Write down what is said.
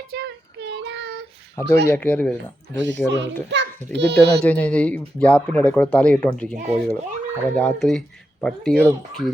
അതുവഴിയാണ് കയറി വരുന്നത്. അതുവഴി കയറി വന്നിട്ട് ഇതിട്ടെന്ന് വെച്ച് കഴിഞ്ഞാൽ ഈ ഗ്യാപ്പിന്റെ ഇടയിൽ കൂടെ തലയിട്ടുകൊണ്ടിരിക്കും കോഴികൾ. അപ്പം രാത്രി പട്ടികളും.